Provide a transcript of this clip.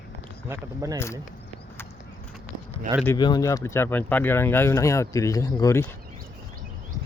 નકર તો બનાવી લે. અને અડધી ભેહું જો આપણે ચાર પાંચ પાડિયાળાની ગાયો અહીંયા આવતી રહી છે ગોરી.